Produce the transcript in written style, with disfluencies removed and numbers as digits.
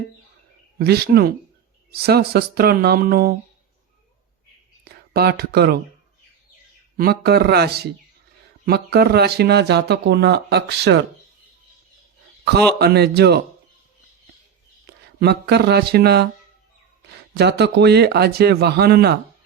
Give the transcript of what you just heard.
વિષ્ણુ સહસ્ત્ર નામનો પાઠ કરો. મકર રાશિ. મકર રાશિના જાતકોના અક્ષર ખ અને જ. મકર રાશિના જાતકોએ આજે વાહનના